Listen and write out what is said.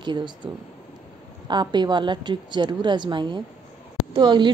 दोस्तों, आप ये वाला ट्रिक ज़रूर आजमाइए। तो अगली।